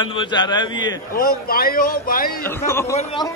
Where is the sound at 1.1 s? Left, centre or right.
Left.